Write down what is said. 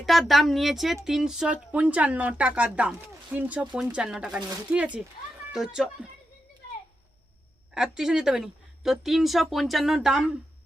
এটার দাম নিয়েছে 355 টাকার দাম, 355 টাকা নিয়েছে, ঠিক আছে। তো আর টিউশন যেতে হবে নি। তো 355 দাম।